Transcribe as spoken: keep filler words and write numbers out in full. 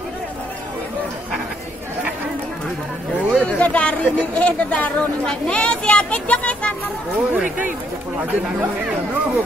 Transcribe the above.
Dedari nih, eh dedaro nih, nih siapa aja kayak sana.